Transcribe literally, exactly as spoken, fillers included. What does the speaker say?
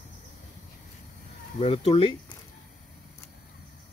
വെളുത്തുള്ളി.